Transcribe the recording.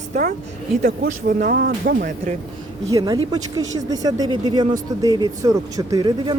І також вона 2 метри. Є наліпочки 69,99, 44,99.